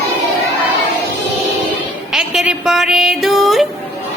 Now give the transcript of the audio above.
একের পরে দুই।